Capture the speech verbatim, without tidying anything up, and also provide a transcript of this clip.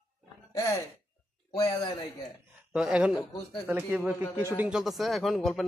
এই কয়া যায় নাই কে। তো এখন তাহলে কি কি শুটিং চলতেছে এখন গল্পের?